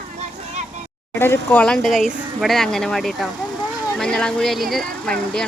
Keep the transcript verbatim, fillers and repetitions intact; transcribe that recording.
ഇവിടെ ഒരു കുളമുണ്ട് ഗൈസ്. ഇവിടെ ഒരു അംഗനവാടി കേട്ടോ. മഞ്ഞളാംകുഴി അലിന്റെ വണ്ടിയാണ്.